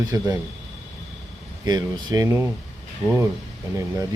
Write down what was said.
છે તેમ કે ઋષિનું કુળ અને નદી.